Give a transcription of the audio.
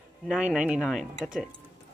$9.99. That's it.